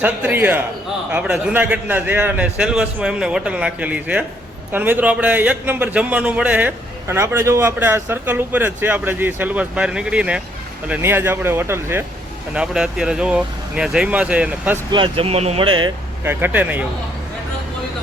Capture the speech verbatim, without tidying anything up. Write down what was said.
ક્ષત્રિય આપણે જુનાગઢના છે અને સેલવાસમાં એમને હોટલ નાખેલી છે. અને મિત્રો, આપણે એક નંબર જમવાનું મળે છે. અને આપણે જોવો, આપણે આ સર્કલ ઉપર જ છે. આપણે જે સેલવાસ બહાર નીકળીને એટલે ત્યાં જ આપણે હોટલ છે. અને આપણે અત્યારે જોવો, ત્યાં જમ્યા છે અને ફર્સ્ટ ક્લાસ જમવાનું મળે, કાંઈ ઘટે નહીં એવું.